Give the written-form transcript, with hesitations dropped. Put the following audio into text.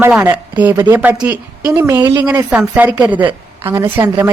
നമ്മളാണ്. രേവതിയെ പറ്റി ഇനി മേലിങ്ങനെ സംസാരിക്കരുത്. അങ്ങനെ ചന്ദ്രമതി.